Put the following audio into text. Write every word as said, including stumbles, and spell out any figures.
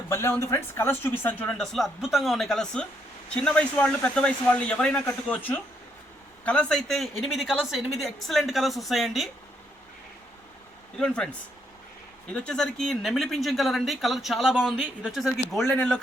భలే ఉంది friends. Colours చూపిస్తాను చూడండి. అసలు అద్భుతంగా ఉన్నాయి కలర్స్. చిన్న వయసు వాళ్ళు, పెద్ద వయసు వాళ్ళు ఎవరైనా కట్టుకోవచ్చు. కలర్స్ అయితే ఎనిమిది కలర్స్, ఎనిమిది ఎక్సలెంట్ కలర్స్ వస్తాయండి. ఇదిగోండి ఫ్రెండ్స్, ఇది వచ్చేసరికి నెమిలి పింఛం కలర్ అండి. కలర్ చాలా బాగుంది. ఇది వచ్చేసరికి గోల్డెన్ ఎల్లో.